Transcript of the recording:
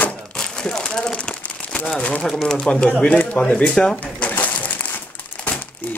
Nada, nos vamos a comer unos cuantos bilis, pan de pizza.